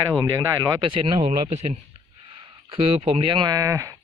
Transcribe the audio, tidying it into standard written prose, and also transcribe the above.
นะผมเลี้ยงได้100%นะผม100%คือผมเลี้ยงมา